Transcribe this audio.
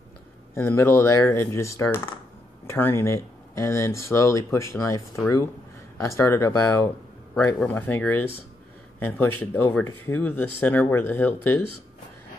In the middle of there and just start turning it and then slowly push the knife through. I started about right where my finger is and pushed it over to the center where the hilt is.